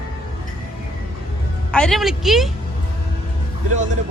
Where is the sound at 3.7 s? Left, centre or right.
Right.